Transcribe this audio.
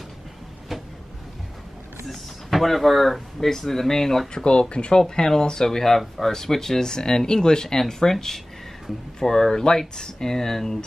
This is one of our, basically the main electrical control panel. So we have our switches in English and French for lights and